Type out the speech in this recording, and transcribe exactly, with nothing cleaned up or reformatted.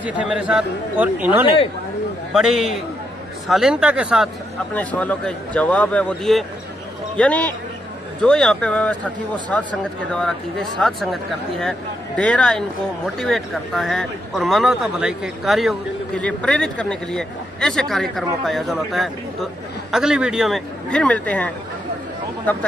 जी थे मेरे साथ और इन्होंने बड़ी शालीनता के साथ अपने सवालों के जवाब है वो दिए। यानी जो यहाँ पे व्यवस्था थी वो साध संगत के द्वारा की गई। साध संगत करती है, डेरा इनको मोटिवेट करता है और मानवता भलाई के कार्यों के लिए प्रेरित करने के लिए ऐसे कार्यक्रमों का आयोजन होता है। तो अगली वीडियो में फिर मिलते हैं, तब तक।